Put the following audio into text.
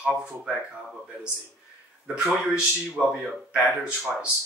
Powerful backup ability. The ProUHD will be a better choice.